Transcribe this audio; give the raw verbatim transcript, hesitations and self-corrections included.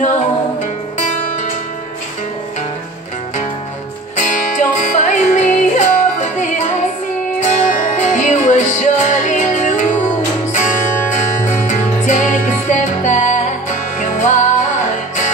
No. Don't fight me over this. You will surely lose. Take a step back and watch.